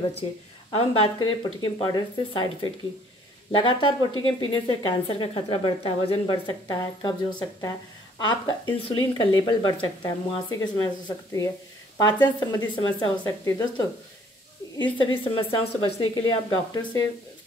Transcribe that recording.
बचिए। अब हम बात करें पोटेशियम पाउडर से साइड इफेक्ट की। लगातार पोटेशियम पीने से कैंसर का खतरा बढ़ता है, वजन बढ़ सकता है, कब्ज हो सकता है, आपका इंसुलिन का लेवल बढ़ सकता है, मुहासे की समस्या हो सकती है, पाचन संबंधी समस्या हो सकती है। दोस्तों, इन सभी समस्याओं से बचने के लिए आप डॉक्टर से